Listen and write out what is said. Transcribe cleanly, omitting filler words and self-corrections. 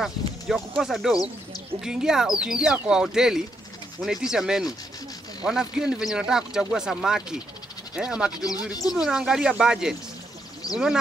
Juu kukosa do, ukiingia kwa hoteli unaitisha menu, wanafikiria ni venye unataka kuchagua samaki ama kitu mzuri, kumbe unaangalia budget, unaona.